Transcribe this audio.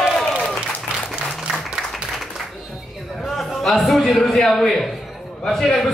А судьи, друзья, вы. Вообще, как бы.